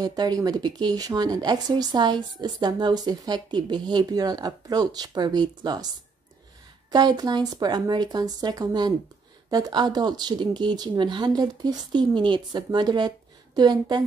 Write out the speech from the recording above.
Dietary modification and exercise is the most effective behavioral approach for weight loss. Guidelines for Americans recommend that adults should engage in 150 minutes of moderate to intense